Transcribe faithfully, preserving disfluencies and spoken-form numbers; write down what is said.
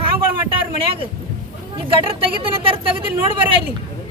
ಹಾವುಗಳು ಹೊಂಟಾವ್ರಿ ಮನ್ಯಾಗ. ಈ ಗಟ್ರ ತೆಗಿತನ ತರ ತೆಗದಿಲ್ಲ ನೋಡಿ ಬರ್ರಿ ಅಲ್ಲಿ.